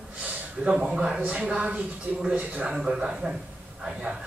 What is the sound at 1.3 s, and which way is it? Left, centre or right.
Speech, right.